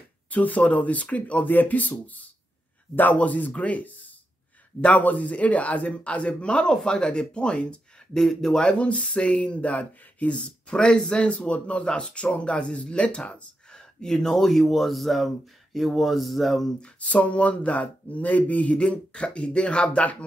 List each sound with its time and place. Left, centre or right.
0.3 s a man's voice: left
1.5 s a man's voice: left
8.2 s speech: centre
8.7 s speech: left
13.7 s speech: centre
17.0 s a man's voice: left
18.8 s speech: left